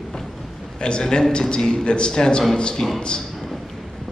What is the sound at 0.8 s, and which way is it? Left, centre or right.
A man's voice, left.